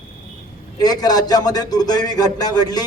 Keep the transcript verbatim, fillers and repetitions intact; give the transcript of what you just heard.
एक राज्यामध्ये दुर्दैवी घटना घडली.